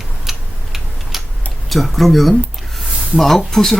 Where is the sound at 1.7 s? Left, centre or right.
Centre.